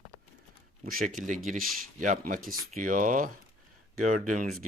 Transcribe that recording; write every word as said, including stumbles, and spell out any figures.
Bu şekilde giriş yapmak istiyor. Gördüğümüz gibi.